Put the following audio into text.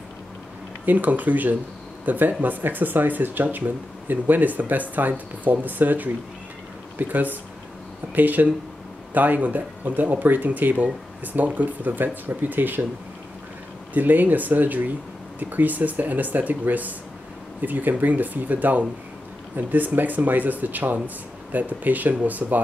In conclusion, the vet must exercise his judgment in when is the best time to perform the surgery, because a patient dying on the operating table is not good for the vet's reputation. Delaying a surgery decreases the anesthetic risk if you can bring the fever down, and this maximizes the chance that the patient will survive.